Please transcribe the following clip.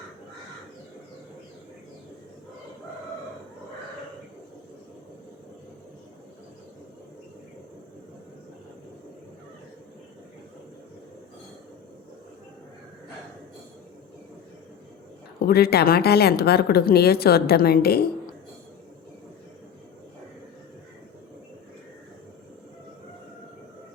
ఇప్పుడు టమాటాలు ఎంతవరకు ఉడికినాయో చూద్దామండి.